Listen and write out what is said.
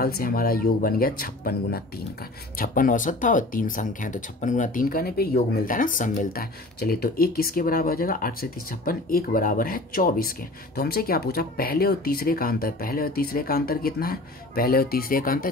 से हमारा योग बन गया 56 गुना 3 का, 56 औसत था और 3 संख्या है, तो 56 गुना 3 करने पे योग मिलता है ना, सम मिलता है। चलिए तो एक किसके बराबर हो जाएगा, 8 से 3 56, 1 बराबर है 24 के। तो हमसे क्या पूछा, पहले और तीसरे का अंतर, पहले और तीसरे का अंतर कितना है, पहले और तीसरे का अंतर।